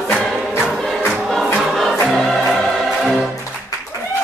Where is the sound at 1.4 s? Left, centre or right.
Centre.